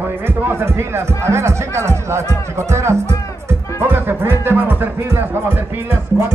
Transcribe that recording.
Movimiento, vamos a hacer filas. A ver, las chicas, las chicoteras, pónganse frente, vamos a hacer filas, vamos a hacer filas.